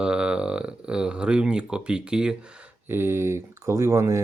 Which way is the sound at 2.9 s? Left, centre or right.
Right.